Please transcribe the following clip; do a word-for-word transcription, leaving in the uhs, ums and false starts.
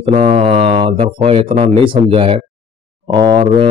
इतना दरख्वाह इतना नहीं समझा है और।